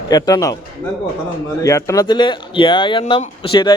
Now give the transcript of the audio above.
എട്ടെണ്ണം. എട്ടെണ്ണത്തില് ഏഴെണ്ണം ശരിയായി.